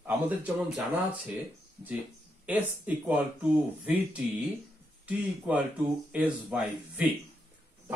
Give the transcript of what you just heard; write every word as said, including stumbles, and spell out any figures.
আমাদের যেমন জানা আছে যে S equal to V T, T equal to S by V.